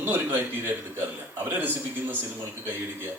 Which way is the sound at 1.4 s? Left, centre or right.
Right.